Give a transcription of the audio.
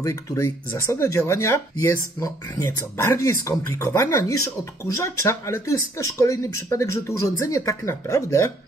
Której zasada działania jest no, nieco bardziej skomplikowana niż odkurzacza, ale to jest też kolejny przypadek, że to urządzenie tak naprawdę